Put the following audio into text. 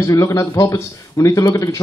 We're looking at the puppets. We need to look at the control.